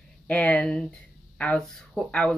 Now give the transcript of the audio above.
And I was